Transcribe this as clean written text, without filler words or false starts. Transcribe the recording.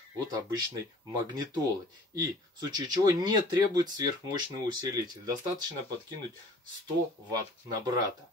от обычной магнитолы. И в случае чего не требует сверхмощного усилителя. Достаточно подкинуть 100 ватт на брата.